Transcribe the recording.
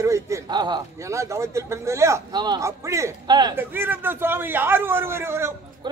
வைத்தேன். ஏன்னா தவத்தில் பிறந்தது இல்லையா? அப்படி இந்த வீரபத்ர சுவாமி யார் ஒருவர்.